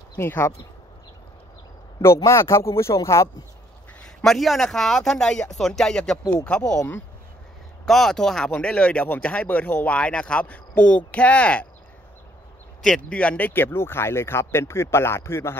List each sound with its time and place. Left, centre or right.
0.2 s speech: left
2.2 s speech: left
4.2 s speech: centre
7.8 s speech: centre
13.1 s speech: centre
13.5 s speech: left